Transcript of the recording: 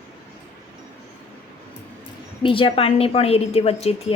બીજા પાનને પણ એ રીતે વચ્ચેથી.